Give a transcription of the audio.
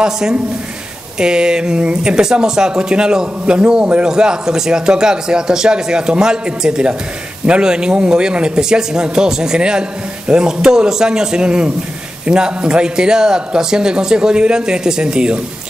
Hacen. Empezamos a cuestionar los números, los gastos, que se gastó acá, que se gastó allá, que se gastó mal, etcétera. No hablo de ningún gobierno en especial, sino de todos en general. Lo vemos todos los años en una reiterada actuación del Concejo Deliberante en este sentido.